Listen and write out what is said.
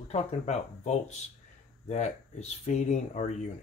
We're talking about volts that is feeding our unit.